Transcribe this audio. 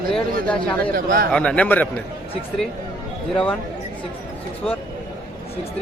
అవునా? నెంబర్ చెప్పండి. 6301 664 63.